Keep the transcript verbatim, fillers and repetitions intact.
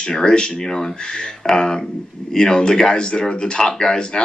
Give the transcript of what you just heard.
Generation, you know, and, um, you know, the guys that are the top guys now.